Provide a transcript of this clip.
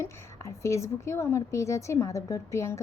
আর ফেসবুকেও আমার পেজ আছে madhab.priyanka।